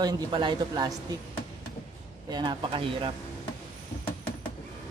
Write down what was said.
Hindi pala ito plastic. Kaya napakahirap.